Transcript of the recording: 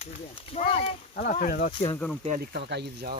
Olha lá, Fernando, ó, aqui arrancando um pé ali que tava caído já, ó.